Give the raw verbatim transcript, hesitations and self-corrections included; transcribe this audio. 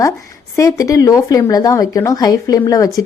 சேர்த்துட்டு லோ ஃப்ளேமில் தான் வைக்கணும். ஹை ஃப்ளேமில் வச்சு.